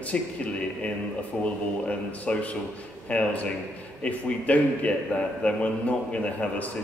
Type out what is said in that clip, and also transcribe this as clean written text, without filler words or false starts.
Particularly in affordable and social housing. If we don't get that, then we're not going to have a city.